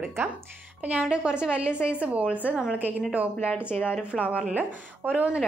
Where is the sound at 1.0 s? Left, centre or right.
Right.